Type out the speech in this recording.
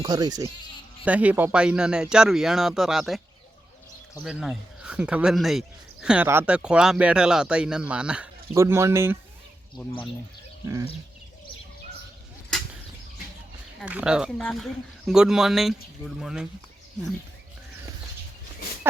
ખરી છે નહીં પપ્પા ઈને ચાર વિયાણ હતો રાતે. ખબર નહીં. ખબર નહીં. રાતે ખોળામાં બેઠેલા હતા ઈનન માના. Good morning. Good morning. Good morning. Good morning.